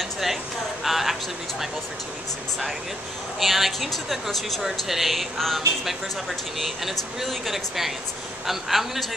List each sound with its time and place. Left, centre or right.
0.0 s a sound: centre
3.3 s a woman's voice: centre
6.6 s a woman's voice: centre